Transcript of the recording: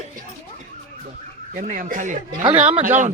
એમ નહીં, આમ ખાલી. ખાલી આમ જ જવાનું.